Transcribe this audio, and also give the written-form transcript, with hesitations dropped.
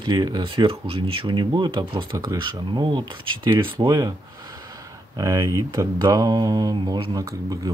Если сверху уже ничего не будет, а просто крыша, ну вот в 4 слоя, и тогда можно как бы.